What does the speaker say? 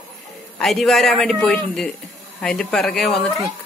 അരി വാരാൻ വേണ്ടി പോയിട്ടുണ്ട്. അതിന്റെ പിറകെ വന്നിട്ട്.